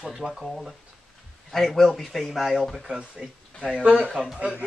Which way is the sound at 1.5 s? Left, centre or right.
Centre.